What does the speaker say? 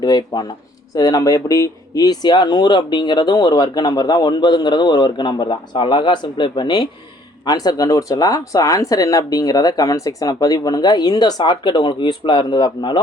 Divide பண்ணணும். So இதை நம்ம எப்படி ஈஸியாக 100 அப்படிங்கிறதும் ஒரு வர்க்க நம்பர் தான், 9ங்கிறதும் ஒரு வர்க்க நம்பர் தான். ஸோ அழகாக சிம்ப்ளை பண்ணி ஆன்சர் கண்டுபிடிச்சிடலாம். ஸோ ஆன்சர் என்ன அப்படிங்கிறத கமெண்ட் செக்ஷனில் பதிவு பண்ணுங்கள். இந்த ஷார்ட்கட் உங்களுக்கு யூஸ்ஃபுல்லாக இருந்தது அப்படின்னாலும்.